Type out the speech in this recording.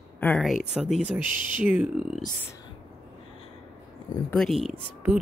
All right, so these are shoes. Booties.